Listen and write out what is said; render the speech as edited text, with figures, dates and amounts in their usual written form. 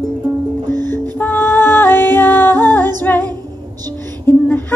Fires rage in the